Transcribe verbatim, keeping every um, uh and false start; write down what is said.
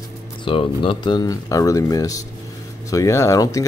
So nothing I really missed. So yeah, I don't think